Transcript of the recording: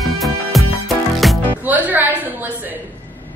Close your eyes and listen.